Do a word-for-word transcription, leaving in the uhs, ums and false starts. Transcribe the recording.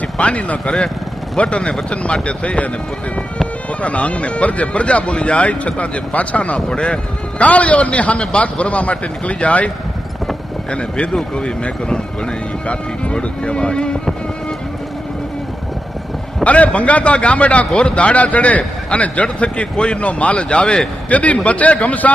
પાની ન કરે, વટ અને વચન માટે થઈ અને પોતે પોતાના અંગને પરજે પ્રજા બોલી જાય છતાં જે પાછા ના પડે, કાળ યવનની સામે બાથ ભરવા માટે નીકળી જાય, એને ભેદુ કવિ મેકરણ ભણે ઈ કાઠી ભડ કહેવાય. અરે ભંગાતા ગામડા ઘોર દાડા ચડે અને જડ થકી કોઈનો માલ જાવે, તેથી બચે ઘમસા.